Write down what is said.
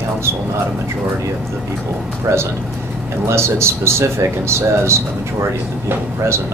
Council, not a majority of the people present, unless it's specific and says a majority of the people present.